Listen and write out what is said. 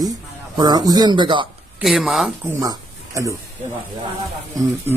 ဟုတ်တော့ဦးဇင်းဘက်ကကဲမာကူမာအဲ့လို ကဲပါဗျာ။ อืม။